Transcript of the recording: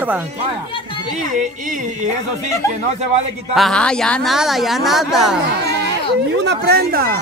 Y eso sí, que no se vale quitar. Ajá, ya nada, ya nada. Ni una prenda.